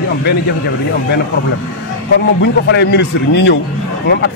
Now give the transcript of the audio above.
Ñu am benn jafe-jafe, du ñu am benn problème. Kon moom bu ñu ko falee ministre, ñu ñëw moom ak.